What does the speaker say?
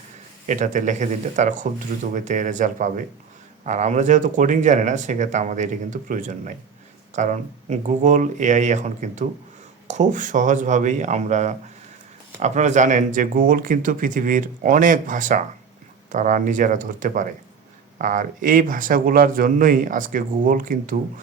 এটাতে লিখে দিলে তারা খুব দ্রুত গতিতে রেজাল্ট পাবে। আর আমরা যেহেতু কোডিং জানি না, সেক্ষেত্রে আমাদের এটা কিন্তু প্রয়োজন নাই, কারণ গুগল এআই এখন কিন্তু খুব সহজভাবেই আপনারা জানেন যে গুগল কিন্তু পৃথিবীর অনেক ভাষা তারা নিজেরা ধরতে পারে। আর এই ভাষাগুলোর জন্যই আজকে গুগল কিন্তু।